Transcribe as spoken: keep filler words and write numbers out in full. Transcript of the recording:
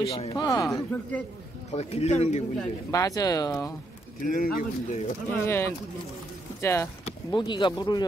싶어. 가서 길르는 게 문제예요. 맞아요. 길르는 게 문제예요. 이게 진짜 모기가 물을.